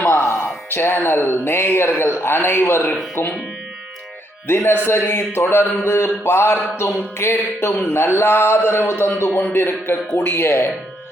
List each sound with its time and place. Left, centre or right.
0.0 s music: left
0.7 s speech: left
4.4 s a sound: left
10.2 s speech: left